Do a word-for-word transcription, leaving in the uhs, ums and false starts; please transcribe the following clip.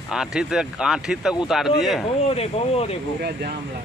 आठी तक आठी तक उतार दिए। वो देखो वो देखो पूरा जाम लगा।